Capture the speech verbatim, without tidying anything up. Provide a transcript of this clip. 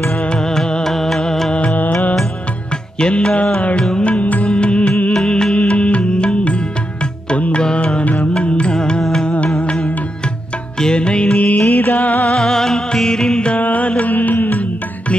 வா, என்னாலும் உன் பொன்வானம் நான். என்னை நீதான் பிரிந்தாலும்.